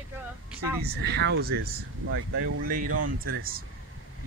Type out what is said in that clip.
See these houses, like they all lead on to this.